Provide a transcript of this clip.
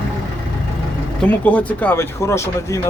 Тому, кого цікавить хороша надійна.